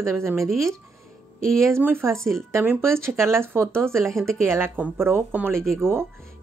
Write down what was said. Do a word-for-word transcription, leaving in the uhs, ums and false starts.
Debes de medir y es muy fácil. También puedes checar las fotos de la gente que ya la compró, cómo le llegó.